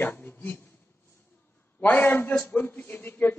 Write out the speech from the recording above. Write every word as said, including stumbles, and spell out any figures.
Yanagi. Why I am just going to indicate?